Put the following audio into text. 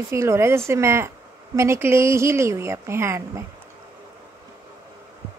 Feel हो रहा है जैसे मैंने क्ले ही ली हुई है अपने हैंड में।